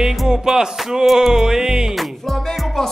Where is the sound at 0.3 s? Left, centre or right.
Right.